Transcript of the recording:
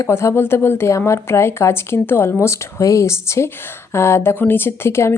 কথা বলতে বলতে আমার প্রায় কাজ কিন্তু অলমোস্ট হয়ে এসছে। দেখো নিচের থেকে আমি।